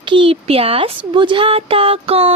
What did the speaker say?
की प्यास बुझाता कौन।